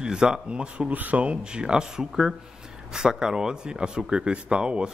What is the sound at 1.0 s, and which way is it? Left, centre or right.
A man's voice, right.